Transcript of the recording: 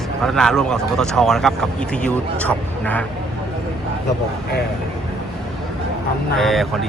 พัฒนาร่วมกับสวทชนะครับกับ ECU Shop นะฮะ ระบบแอร์ ปั๊มน้ำ Air.